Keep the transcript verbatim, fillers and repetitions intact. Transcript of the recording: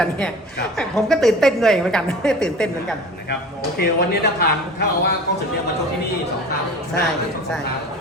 เนี่ยผมก็ตื่นเต้นด้วยเหมือนกัน ตื่นเต้นเหมือนกัน นะครับโอเค วันนี้ได้ผ่านถ้าเอาว่าก้องศึกเนี่ยมาชกที่นี่สองครั้ง ใช่ใช่ สองครั้ง